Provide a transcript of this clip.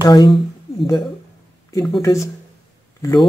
Time the input is low.